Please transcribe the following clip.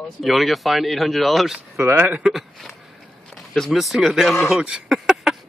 You want to get fined $800 for that? It's missing a damn hook.